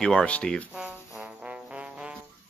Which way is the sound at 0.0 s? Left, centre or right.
Centre.